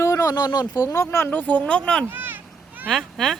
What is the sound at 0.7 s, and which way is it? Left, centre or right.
Speech, left.